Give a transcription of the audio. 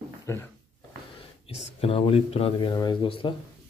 Mana. Issiqqina bo'lib turadi bu aziz do'stlar.